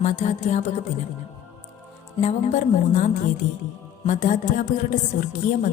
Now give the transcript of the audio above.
മതാധ്യാപക ദിനം. നവംബർ 3-ാം തീയതി മതാധ്യാപകരുടെ സ്വർഗീയ.